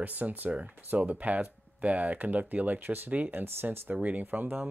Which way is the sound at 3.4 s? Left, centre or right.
Right.